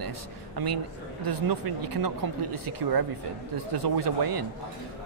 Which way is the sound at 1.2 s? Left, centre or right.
Right.